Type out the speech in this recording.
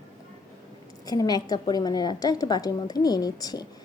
এখানে আমি 1 কাপ পরিমাণের আটা একটা বাটির মধ্যে নিয়ে নিচ্ছি।